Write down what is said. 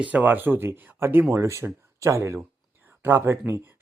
સવાર સુધી આ ડિમોલિશન ચાલેલું. ટ્રાફિકની.